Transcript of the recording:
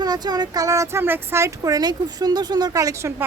আছে, অনেক কালার আছে, আমরা এক্সাইট করে নেই। খুব সুন্দর সুন্দর কালেকশন।